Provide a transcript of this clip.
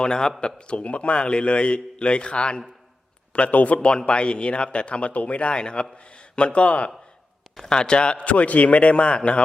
นะครับ แบบสูงมากๆเลยคาน ประตูฟุตบอลไปอย่างนี้นะครับ แต่ทำประตูไม่ได้นะครับ มันก็ อาจจะช่วยทีมไม่ได้มากนะครับ